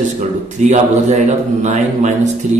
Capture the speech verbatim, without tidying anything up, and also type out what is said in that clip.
Equal to three आप उधर जाएगा तो nine minus three.